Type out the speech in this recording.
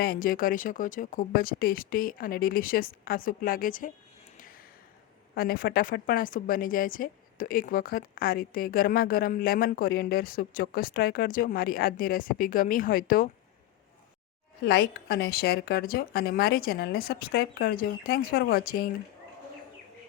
Enjoy કરી શકો છો. ખૂબ જ ટેસ્ટી અને ડિલિશિયસ આ સૂપ લાગે છે અને ફટાફટ પણ આ સૂપ બની જાય છે. તો એક વખત આ રીતે ગરમા ગરમ lemon coriander soup ચોક્કસ ટ્રાય કરજો. મારી આજની રેસીપી ગમી હોય તો લાઈક અને શેર કરજો અને મારી ચેનલને સબસ્ક્રાઈબ કરજો. Thanks for watching.